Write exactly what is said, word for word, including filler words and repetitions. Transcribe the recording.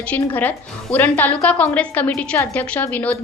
सचिन घरत, उरण तालुका काँग्रेस कमिटीचे अध्यक्ष विनोद.